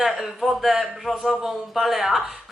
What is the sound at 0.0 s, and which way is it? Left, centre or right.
A woman's voice, centre.